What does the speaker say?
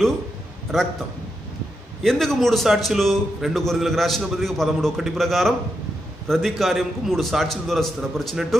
రక్తం. ఎందుకు మూడు సాక్షులు? 2 కొరింథీయులకు రాసిన పత్రిక 13:1 ప్రకారం ప్రతి కార్యంకు మూడు సాక్షుల ద్వారా స్థిరపరిచినట్టు.